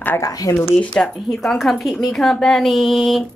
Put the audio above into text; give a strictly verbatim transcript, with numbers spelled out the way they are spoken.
I got him leashed up and he's gonna come keep me company.